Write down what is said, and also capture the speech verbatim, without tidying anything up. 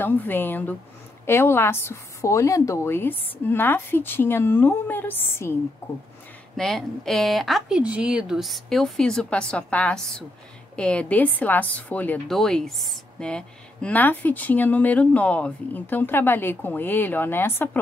Estão vendo, é o laço folha dois na fitinha número cinco, né? É, a pedidos, eu fiz o passo a passo é, desse laço folha dois, né, na fitinha número nove. Então, trabalhei com ele, ó, nessa